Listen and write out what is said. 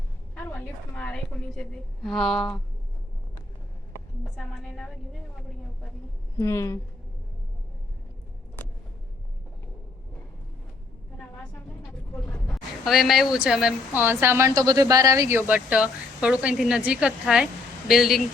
સારું, આ લિફ્ટમાં રાખ્યું નીચે દે. હા. સામાન એને આવે ગયું ને આપણી ઉપર. તારા વાસણ છે ને આપણે ખોલવા. હવે એમાં એવું છે, અમે સામાન તો બધો બહાર આવી ગયો, બટ થોડુંક અહીંથી નજીક જ થાય બિલ્ડિંગ.